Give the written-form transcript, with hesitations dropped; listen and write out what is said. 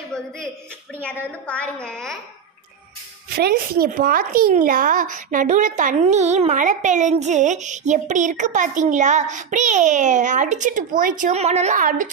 போகுது. இப்போ நீங்கள் அதை வந்து பாருங்கள். ஃப்ரெண்ட்ஸ், இங்கே பார்த்தீங்களா, நடுவில் தண்ணி மழை பெஞ்சு எப்படி இருக்குது பார்த்தீங்களா? அப்படியே அடிச்சுட்டு போயிடுச்சு, மணலாம் அடிச்சு.